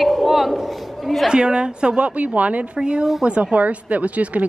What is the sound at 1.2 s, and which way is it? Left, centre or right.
A woman's voice, right.